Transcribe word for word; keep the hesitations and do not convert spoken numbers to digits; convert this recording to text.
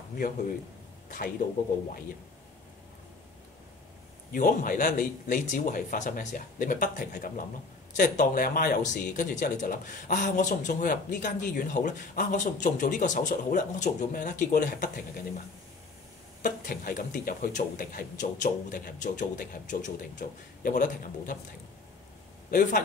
樣去睇到嗰個位啊。如果唔係咧，你你只會係發生咩事啊？你咪不停係咁諗咯，即係當你阿媽有事，跟住之後你就諗啊，我送唔送佢入呢間醫院好咧？啊，我送做唔做呢個手術好咧？我做唔做咩咧？結果你係不停係緊點啊？不停係咁跌入去做定係唔做，做定係唔做，做定係唔做，做定唔做，有冇得停啊？冇得唔停。你會發。